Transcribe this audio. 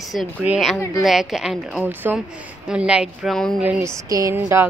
Gray and black and also light brown and skin, dark.